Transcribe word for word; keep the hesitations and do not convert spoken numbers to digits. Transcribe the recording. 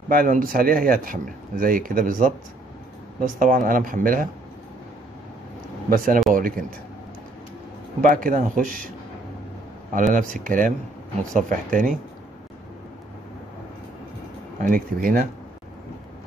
بعد ما ندوس عليها هي هتحمل زي كده بالظبط، بس طبعا أنا محملها، بس أنا بوريك انت. وبعد كده هنخش على نفس الكلام متصفح تاني، هنكتب هنا.